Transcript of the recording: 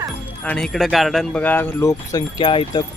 आणि इकडं गार्डन बघा, लोकसंख्या इथं.